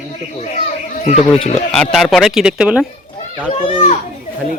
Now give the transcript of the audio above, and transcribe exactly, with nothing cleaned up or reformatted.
উল্টে পড়েছিল। আর তারপরে কি দেখতে পেলেন? তারপরে ওই খালি।